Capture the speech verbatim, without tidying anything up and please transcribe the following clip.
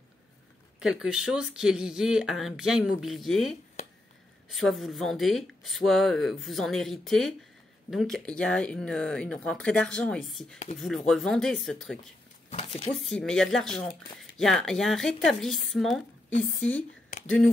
Quelque chose qui est lié à un bien immobilier. Soit vous le vendez, soit vous en héritez. Donc, il y a une, une rentrée d'argent ici. Et vous le revendez, ce truc. C'est possible, mais il y a de l'argent. Il y a, il y a un rétablissement ici de nouveau.